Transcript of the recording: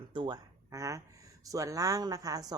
ตัวนะคะส่วนล่างนะคะ